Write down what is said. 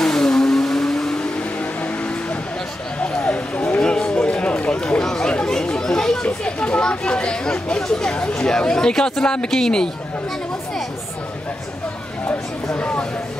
Here comes the Lamborghini. And then what's this?